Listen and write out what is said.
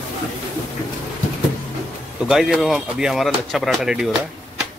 तो गाइस अभी हमारा लच्छा पराठा रेडी हो रहा है।